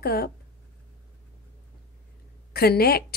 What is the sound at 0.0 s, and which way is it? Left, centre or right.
Speech, left.